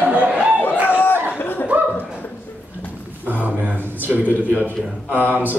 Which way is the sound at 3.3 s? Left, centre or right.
Right.